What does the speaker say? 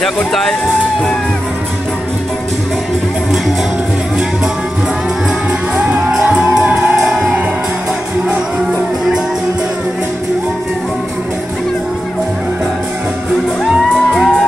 ၶႃႈ ၵူၼ်းၸၢႆး။